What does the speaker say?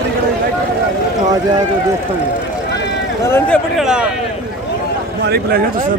आ जाए तो देखता हूँ। हमारी प्लेयर तो।